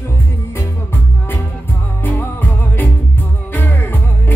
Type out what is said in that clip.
Hey.